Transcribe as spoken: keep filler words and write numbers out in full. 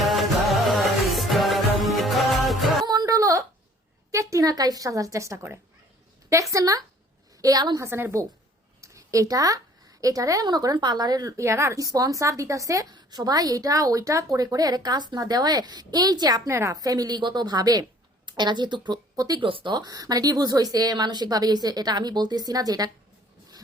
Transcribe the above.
মন্ডলও ক্যাটরিনা কাইফ সাজার চেষ্টা করে। দেখছেন না এই আলম হাসানের বউ, এটা এটারে মনে করেন পার্লারের ইয়ারা স্পন্সার দিতেছে সবাই, এটা ওইটা করে করে এর কাজ না দেওয়ায়। এই যে আপনারা ফ্যামিলিগতভাবে এরা যেহেতু ক্ষতিগ্রস্ত, মানে ডিভোর্স হয়েছে, মানসিকভাবে হয়েছে, এটা আমি বলতেছি না যে এটা।